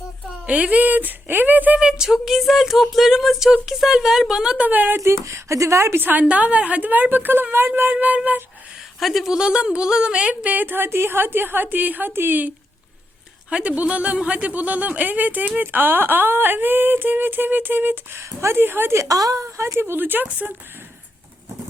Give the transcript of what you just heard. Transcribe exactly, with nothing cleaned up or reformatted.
Evet, evet, evet, çok güzel toplarımız, çok güzel. Ver bana da ver hadi. Hadi ver, bir tane daha ver. Hadi ver bakalım, ver ver ver ver. Hadi bulalım bulalım. Evet, hadi hadi hadi hadi. Hadi bulalım, hadi bulalım. Evet evet. Aa, aa evet evet evet evet. Hadi hadi. Aa, hadi bulacaksın.